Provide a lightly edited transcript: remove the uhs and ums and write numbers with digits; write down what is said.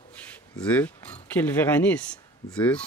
زيد. كاين ال Véranis. زيد.